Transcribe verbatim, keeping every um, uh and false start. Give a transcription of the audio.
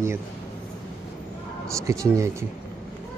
Нет. Скотиняки.